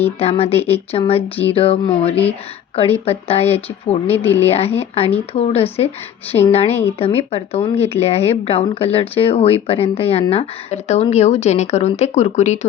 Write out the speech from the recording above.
त्यामध्ये 1 चम्मच जिरं, मोहरी, कढीपत्ता याची फोडणी दिली आहे आणि थोडेसे शेंगदाणे इथं मी परतवून घेतले आहे. ब्राऊन कलरचे होईपर्यंत यांना परतवून घेऊ, जेणेकरून ते कुरकुरीत.